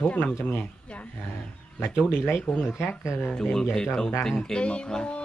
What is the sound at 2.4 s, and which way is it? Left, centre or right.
Speech, left.